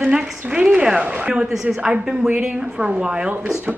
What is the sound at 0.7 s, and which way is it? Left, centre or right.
Speech, centre.